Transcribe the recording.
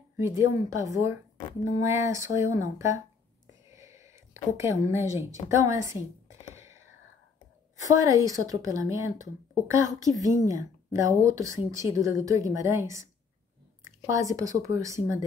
Me deu um pavor. Não é só eu não, tá? Qualquer um, né, gente? Então, é assim. Fora isso, atropelamento, o carro que vinha da outro sentido da Doutor Guimarães quase passou por cima dela.